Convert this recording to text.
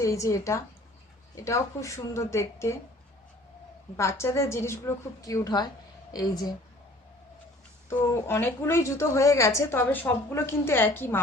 এই যে এটাও খুব সুন্দর দেখতে, বাচ্চাদের জিনিসগুলো খুব কিউট হয়। এই যে তো অনেকগুলোই জুতো হয়ে গেছে, তবে সবগুলো কিন্তু একই মাপ।